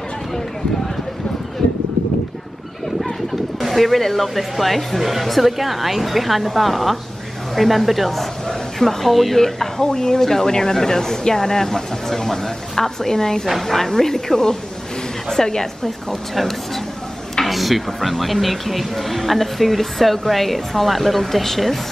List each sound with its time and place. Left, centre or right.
3.6 s speech: centre
9.8 s speech: left
16.3 s speech: centre